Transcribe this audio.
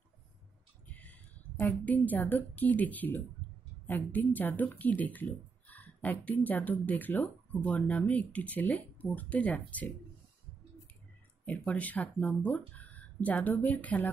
একদিন যাদব কি দেখিল? একদিন যাদব কি দেখল? একদিন যাদব দেখল ভুবন নামে একটি ছেলে পড়তে যাচ্ছে। এরপরে 7 নম্বর, যাদবের খেলা।